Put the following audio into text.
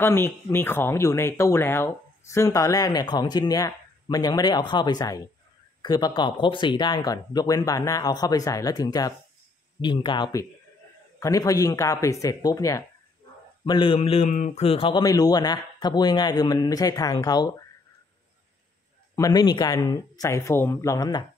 ก็มีของอยู่ในตู้แล้ว ซึ่งตอนแรกเนี่ยของชิ้นเนี้ยมันยังไม่ได้เอาเข้าไปใส่ คือประกอบครบ4ด้านก่อน ยกเว้นบานหน้าเอาเข้าไปใส่แล้วถึงจะ ยิงกาวปิด คราวนี้พอยิงกาวปิดเสร็จปุ๊บเนี่ย มันลืมคือเขาก็ไม่รู้อะนะ ถ้าพูดง่ายๆคือมันไม่ใช่ทางเขา มันไม่มีการใส่โฟมรองน้ำหนัก